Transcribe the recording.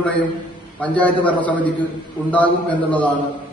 പഞ്ചായത്ത് ഭരണസമിതിക്ക് ഉണ്ടാകും എന്നുള്ളതാണ്.